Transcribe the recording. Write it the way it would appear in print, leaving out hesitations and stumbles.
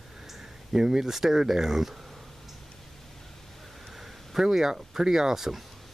Giving me the stare down. Pretty awesome.